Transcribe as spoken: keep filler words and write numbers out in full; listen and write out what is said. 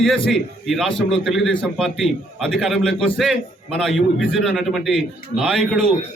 చేసి ఈ రాష్ట్రంలో తెలుగుదేశం పార్టీ అధికారంలోకి వస్తే మన విజన్ అన్నటువంటి నాయకుడు.